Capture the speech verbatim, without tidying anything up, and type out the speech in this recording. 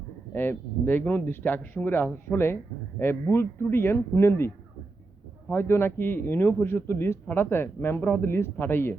বেগুনের দৃষ্টি আকর্ষণ করে আসলে ভুল ত্রুটি জ্ঞান শুনেন দি হয়তো নাকি ইউনিয়ন পরিষদ তো লিস্ট ফাটাতে মেম্বার হয়তো লিস্ট ফাটাইয়ে।